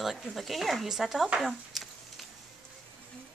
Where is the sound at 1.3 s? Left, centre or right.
Centre.